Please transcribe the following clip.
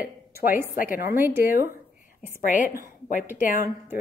Twice, like I normally do. I spray it, wiped it down, threw